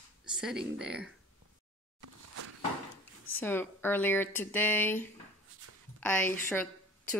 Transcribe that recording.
Sitting there. So earlier today, I showed two